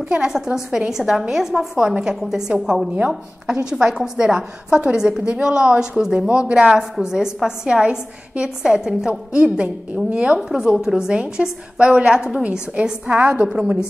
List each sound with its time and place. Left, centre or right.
0.1 s a woman's voice: centre